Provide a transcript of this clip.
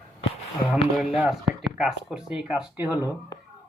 আলহামদুলিল্লাহ, আজকে একটি কাজ করছি। এই কাজটি হলো,